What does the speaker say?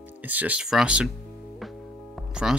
It's just frosted